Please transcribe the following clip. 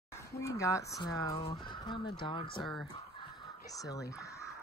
We got snow and the dogs are silly.